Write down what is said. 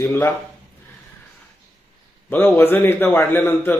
जिमला. बघा, वजन एकदा वाढल्यानंतर.